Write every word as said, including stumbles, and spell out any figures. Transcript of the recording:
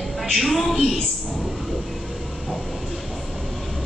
Jurong East.